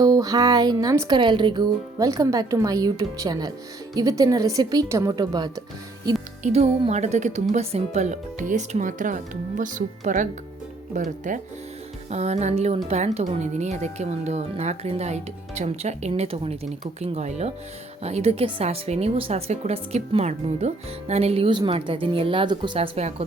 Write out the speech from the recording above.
Hi, ನಮಸ್ಕಾರ ಎಲ್ರಿಗೂ. Welcome back to my YouTube channel. ಇವತ್ತಿನ ರೆಸಿಪಿ ಟೊಮೊಟೊ ಬಾತ್. ಇದು ಮಾಡೋದಕ್ಕೆ ತುಂಬ ಸಿಂಪಲ್, ಟೇಸ್ಟ್ ಮಾತ್ರ ತುಂಬ ಸೂಪರಾಗಿ ಬರುತ್ತೆ. ನಾನಿಲ್ಲಿ ಒಂದು ಪ್ಯಾನ್ ತೊಗೊಂಡಿದ್ದೀನಿ. ಅದಕ್ಕೆ ಒಂದು 4ರಿಂದ 5 ಚಮಚ ಎಣ್ಣೆ ತೊಗೊಂಡಿದ್ದೀನಿ, ಕುಕ್ಕಿಂಗ್ ಆಯಿಲು. ಇದಕ್ಕೆ ಸಾಸಿವೆ, ನೀವು ಸಾಸಿವೆ ಕೂಡ ಸ್ಕಿಪ್ ಮಾಡ್ಬೋದು. ನಾನಿಲ್ಲಿ ಯೂಸ್ ಮಾಡ್ತಾಯಿದ್ದೀನಿ. ಎಲ್ಲದಕ್ಕೂ ಸಾಸಿವೆ ಹಾಕೋದು.